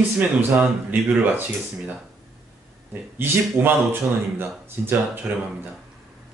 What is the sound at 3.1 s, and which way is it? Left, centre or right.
Speech, right.